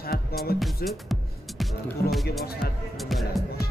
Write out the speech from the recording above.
Shartnoma tuzib, to'lovga bor shartnomalar.